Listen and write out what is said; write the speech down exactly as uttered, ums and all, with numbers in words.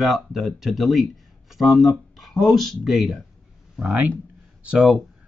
to delete from the post data, right? So.